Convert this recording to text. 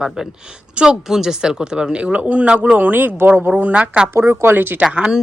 পারবেন, চোখ বুঞ্জে সেল করতে পারবেন। এগুলো উন্নাগুলো অনেক বড় বড় উন্না, কাপড়ের কোয়ালিটিটা।